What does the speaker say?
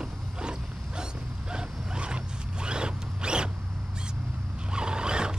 (no speech)